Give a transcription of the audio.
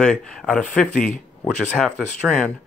Out of 50, which is half the strand,